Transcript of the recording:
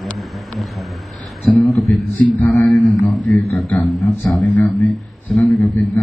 ສະນັ້ນມັນກໍເປັນສິ່ງທ້າທາຍແນວໜຶ່ງເນາະ ກ່ຽວກັບການຮັກສາແຫຼ່ງນ້ຳນີ້. ສະນັ້ນມັນກໍເປັນໜ້